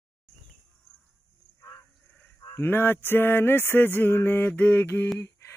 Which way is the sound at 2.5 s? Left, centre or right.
Left.